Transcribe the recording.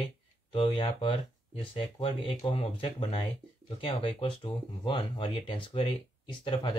तो यहाँ पर ये सेक वर्ग ए को हम ऑब्जेक्ट बनाए तो क्या होगा, equals to 1 और ये टेन स्क्वायर ए इस तरफ आ।